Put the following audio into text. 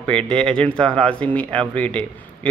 Paid. Their agents are harassing me every day.